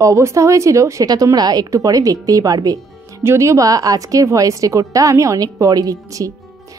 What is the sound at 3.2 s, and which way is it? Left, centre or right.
A woman's voice, right.